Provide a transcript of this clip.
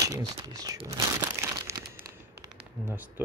Чинский, что у нас?